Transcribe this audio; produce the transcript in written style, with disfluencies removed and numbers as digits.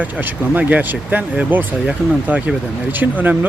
Açıklama gerçekten borsayı yakından takip edenler için önemli.